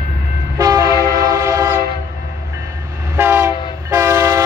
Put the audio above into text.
(no speech)